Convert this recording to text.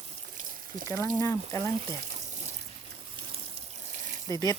พริกกำลังงามกำลังแตก ได้เด็ด